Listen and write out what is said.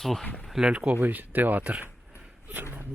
Ляльковий театр.